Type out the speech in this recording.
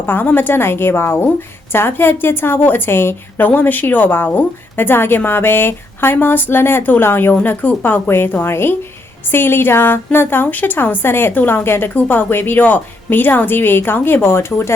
ဘာမှမတတ်နိုင်ခဲ့ပါဘူး။ကြားဖြတ်ပစ်ချဖို့အချိန်လုံးဝမရှိတော့ပါဘူး။မကြခင်မှာပဲ HIMARS လက်နက်သိုလှောင်ရုံနှစ်ခုပေါက်ကွဲသွားတယ်။စီလီတာ2800ဆန့်တဲ့သိုလှောင်ကန်တစ်ခုပေါက်ကွဲပြီးတော့မီးတောင်ကြီးတွေကောင်းကင်ပေါ်ထိုးတက်